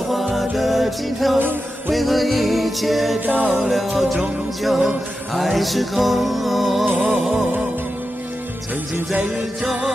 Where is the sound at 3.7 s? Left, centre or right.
Centre.